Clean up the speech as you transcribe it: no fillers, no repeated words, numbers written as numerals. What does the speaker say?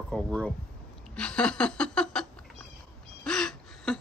Charcoal grill.